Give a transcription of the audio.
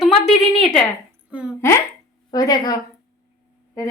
তোমার দিদিনি এটা? হ্যাঁ, ওই দেখো।